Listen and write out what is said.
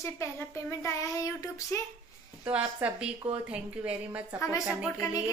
से पहला पेमेंट आया है यूट्यूब से। तो आप सभी को thank you very much support करने के लिए।